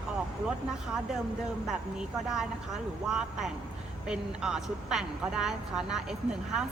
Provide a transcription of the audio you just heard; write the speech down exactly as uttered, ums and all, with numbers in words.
ออกรถนะคะเดิมๆแบบนี้ก็ได้นะคะ หรือว่าแต่งเป็นชุดแต่งก็ได้นะคะหน้า เอฟ หนึ่งห้า